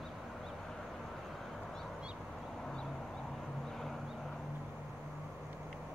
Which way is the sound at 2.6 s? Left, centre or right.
Centre.